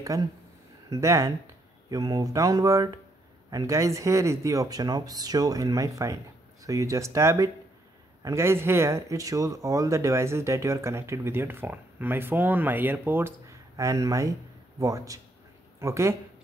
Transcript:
Icon, then you move downward, and guys, here is the option of show in my find. So you just tap it, and guys, here it shows all the devices that you are connected with your phone. My phone, my AirPods and my watch. Okay.